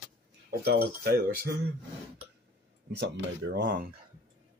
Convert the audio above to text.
Hope that was Taylor's. And something may be wrong.